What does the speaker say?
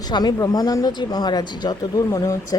স্বামী ব্রহ্মানন্দজি মহারাজ যতদূর মনে হচ্ছে।